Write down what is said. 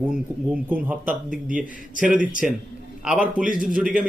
গুম খুন হত্যার দিক দিয়ে ছেড়ে দিচ্ছেন। আবার পুলিশ যদি ঝটিকা।